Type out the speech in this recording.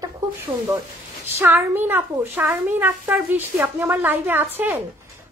খুব সুন্দর। শারমিন আপু, শারমিন আক্তার বৃষ্টি, আপনি আমার লাইভে আছেন?